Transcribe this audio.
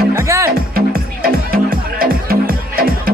Okay.